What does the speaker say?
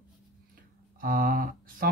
Some.